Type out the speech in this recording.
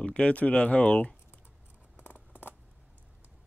It'll go through that hole.